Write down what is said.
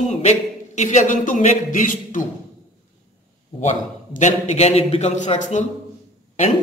If you are going to make these two 1, then again it becomes fractional and